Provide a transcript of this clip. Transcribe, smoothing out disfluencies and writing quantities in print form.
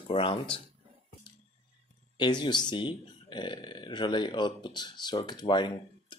Ground. As you see, relay output circuit wiring.